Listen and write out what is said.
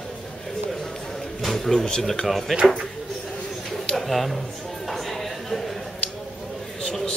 No blues in the carpet. Sort of.